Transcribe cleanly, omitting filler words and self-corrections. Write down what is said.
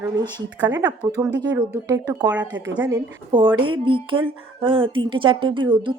কারণ এই শীতকালে না প্রথম দিকে রোদ্দুরটা একটু কড়া থাকে জানেন, পরে বিকেল 3টে 4টে অবধি রোদ্দুর।